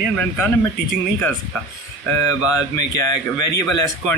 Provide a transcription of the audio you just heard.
मैंने कहा ना मैं टीचिंग नहीं कर सकता। बाद में क्या है, वेरिएबल एस को।